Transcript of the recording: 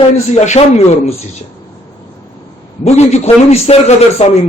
Aynısı yaşanmıyor mu sizce? Bugünkü komünistler kadar samimi.